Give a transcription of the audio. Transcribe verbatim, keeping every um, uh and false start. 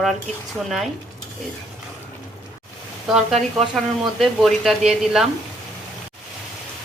করার কিচ্ছু নাই। তরকারি কষানোর মধ্যে বড়িটা দিয়ে দিলাম।